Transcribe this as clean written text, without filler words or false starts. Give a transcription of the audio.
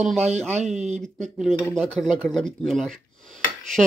Ay, ay bitmek bilmiyordu. Bunlar kırla kırla bitmiyorlar.